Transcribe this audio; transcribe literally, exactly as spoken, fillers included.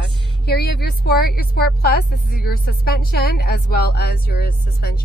Here you have your Sport, your Sport Plus. This is your suspension as well as your suspension.